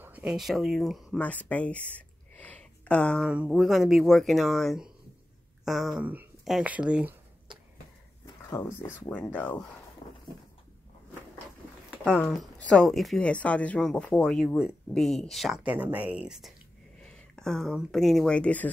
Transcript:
And show you my space. We're going to be working on, actually, close this window. So if you had saw this room before, you would be shocked and amazed. But anyway, this is